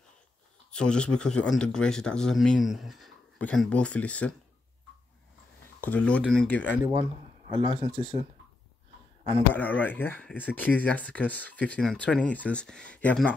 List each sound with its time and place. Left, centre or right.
0.7 s speech: centre
5.8 s speech: centre
6.9 s speech: centre
9.5 s speech: centre